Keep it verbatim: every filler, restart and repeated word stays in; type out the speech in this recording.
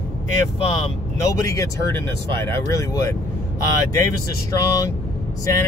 If um, nobody gets hurt in this fight. I really would. Uh, Davis is strong. Santa